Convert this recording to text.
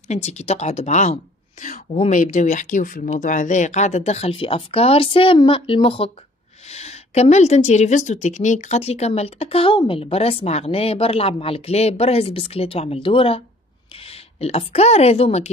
انت كي تقعد معاهم وهما يبداو يحكيو في الموضوع هذا، قاعدة تدخل في أفكار سامة لمخك. كملت انت révisé التكنيك؟ قالت لي كملت. اكا هو برا اسمع غناء، برا العب مع الكلاب، برا هز البسكليت واعمل دوره. الأفكار هذوما كي.